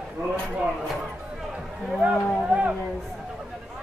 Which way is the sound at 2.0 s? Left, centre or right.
Right.